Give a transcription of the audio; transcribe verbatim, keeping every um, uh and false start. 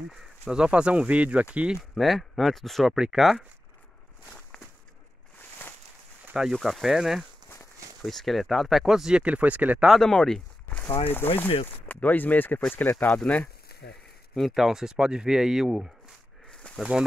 Nós vamos fazer um vídeo aqui, né? Antes do senhor aplicar. Tá aí o café, né? Foi esqueletado. Faz quantos dias que ele foi esqueletado, Mauri? Faz dois meses. Dois meses que ele foi esqueletado, né? É. Então, vocês podem ver aí o... Nós vamos